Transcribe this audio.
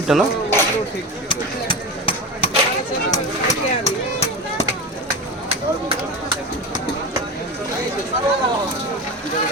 না?